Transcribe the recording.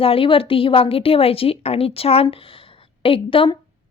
जाळीवरती ही वांगी ठेवायची आणि छान एकदम.